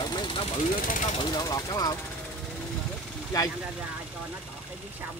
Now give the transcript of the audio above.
Mấy cá bự, có cá bự nào lọt đúng không? Gì? Ra cho nó tọt cái dưới sông.